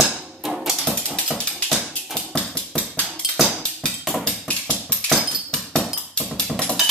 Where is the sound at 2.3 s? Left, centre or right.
Centre.